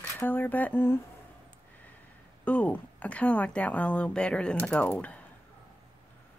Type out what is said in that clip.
Color button. Ooh, I kind of like that one a little better than the gold.